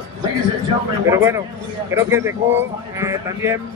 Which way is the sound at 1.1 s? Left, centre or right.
Centre.